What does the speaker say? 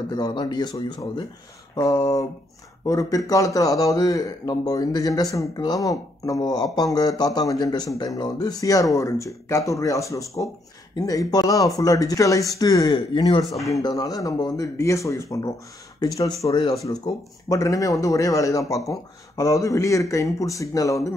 தான் DSO use ஆகுது. ஒரு பிற்காலத்தில், அதாவது நம்ம இந்த ஜென்ரேஷனுக்கு இல்லாமல் நம்ம அப்பாங்க தாத்தாங்க ஜென்ரேஷன் டைமில் வந்து சிஆர்ஓ இருந்துச்சு, கேத்தோட் ரே ஆசிலோஸ்கோப். இந்த இப்போல்லாம் ஃபுல்லாக டிஜிட்டலைஸ்டு யூனிவர்ஸ் அப்படின்றதுனால நம்ம வந்து டிஎஸ்ஓ யூஸ் பண்ணுறோம், digital storage oscilloscope. But ரெண்டுமே வந்து ஒரே வேலையை தான் பார்க்கும். அதாவது வெளியே இருக்க இன்புட் சிக்னலை வந்து